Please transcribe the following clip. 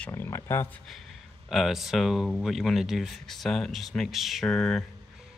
Showing in my path. So what you want to do to fix that, just make sure.